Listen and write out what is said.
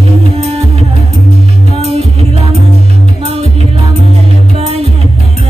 Mau dilamar banyak.